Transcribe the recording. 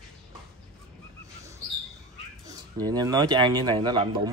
Vậy anh em nói cho ăn như này nó lạnh bụng.